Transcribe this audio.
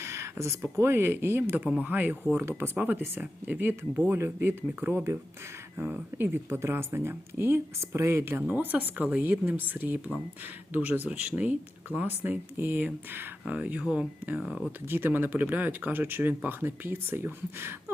Заспокоює і допомагає горлу позбавитися від болю, від мікробів і від подразнення. І спрей для носа з колоїдним сріблом. Дуже зручний, класний. І його от діти мене полюбляють, кажуть, що він пахне піцею. Ну,